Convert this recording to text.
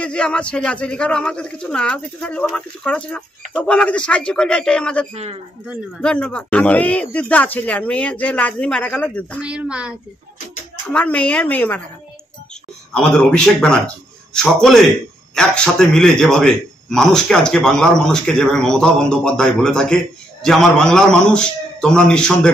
যে আমার ছেলে আছে, কারণ আমার যদি কিছু না কিছু থাকলেও আমার কিছু করা ছিল না, তবু আমাকে যে সাহায্য করলে এটাই আমাদের ধন্যবাদ। ধন্যবাদ। আমি দিদা ছেলে, আর মেয়ে যে লাজনি মারা গেল দিদা, মেয়ের মা আছে, আমার মেয়ের মেয়ে মারা গেল। আমাদের অভিষেক ব্যানার্জি, সকলে একসাথে মিলে যেভাবে মানুষকে আজকে বাংলার মানুষকে যেভাবে মমতা বন্দ্যোপাধ্যায় বলে থাকে যে আমার বাংলার মানুষ তোমরা নিঃসন্দেহে।